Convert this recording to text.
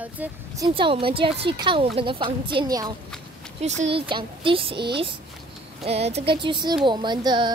这现在我们就要去看我们的房间了，就是讲 this is，这个就是我们的。